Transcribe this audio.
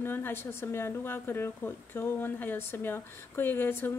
하셨으며 누가 그를 교훈하였으며 그에게